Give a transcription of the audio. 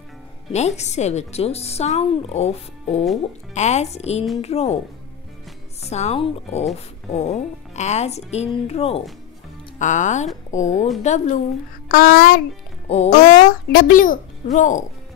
Next है बच्चों sound of O as in row. Sound of O as in row. R O W. R O W. Row.